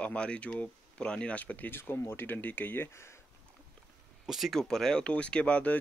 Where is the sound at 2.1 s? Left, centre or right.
Left.